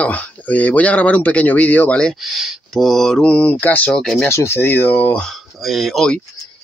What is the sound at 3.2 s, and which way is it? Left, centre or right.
Speech, left.